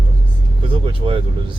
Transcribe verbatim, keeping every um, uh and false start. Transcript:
구독을 좋아요 눌러주세요.